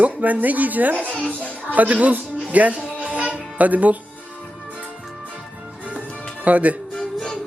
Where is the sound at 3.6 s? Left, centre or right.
Right.